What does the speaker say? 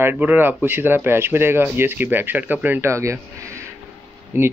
Side border आपको इसी तरह पैच मिलेगा। ये इसकी बैक साइड का प्रिंट आ गया। नीचे।